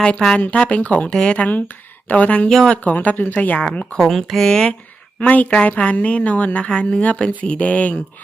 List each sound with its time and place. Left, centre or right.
0.0 s a woman's voice: centre
1.5 s speech: left
2.5 s speech: centre
2.8 s a woman's voice: left
3.9 s speech: centre
5.2 s a woman's voice: left